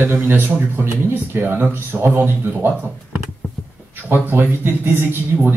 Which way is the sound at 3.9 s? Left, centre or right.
Right.